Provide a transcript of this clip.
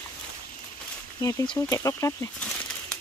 Nghe tiếng suối chảy róc rách này.